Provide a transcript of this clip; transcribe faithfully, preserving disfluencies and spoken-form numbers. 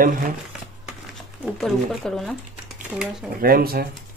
RAM है, ऊपर ऊपर करो ना थोड़ा सा। रैम्स है।